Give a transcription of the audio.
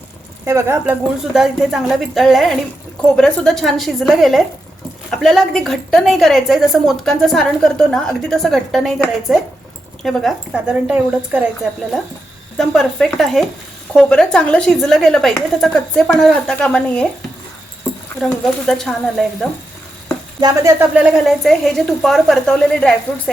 हे बघा, आपला गूळसुद्धा इथे चांगला वितळला आहे आणि खोबरंसुद्धा छान शिजलं गेलं आहे. आपल्याला अगदी घट्ट नाही करायचं आहे, जसं मोदकांचं सारण करतो ना अगदी तसं घट्ट नाही करायचं आहे. हे बघा, साधारणतः एवढंच करायचं आहे आपल्याला, एकदम परफेक्ट आहे. खोबरं चांगलं शिजलं गेलं पाहिजे, त्याचा कच्चेपणा राहता कामा नये. रंगसुद्धा छान आला एकदम. यामध्ये आता आपल्याला घालायचं आहे हे जे तुपावर परतवलेले ड्रायफ्रुट्स.